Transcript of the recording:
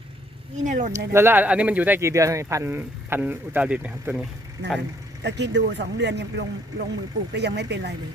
นี่เนี่ยหล่นเลยนะ แล้วอันนี้มันอยู่ได้กี่เดือนพันธุ์อุตรดิตถ์นะครับตัวนี้ นานก็คิดดู2 เดือนยังลงมือปลูกก็ยังไม่เป็นไรเลย